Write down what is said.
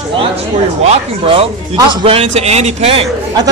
Watch where you're walking, bro. You just ran into Andy Peng.